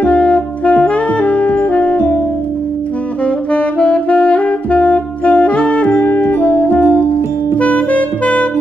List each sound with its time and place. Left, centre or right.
0.0 s saxophone: left
3.5 s saxophone: left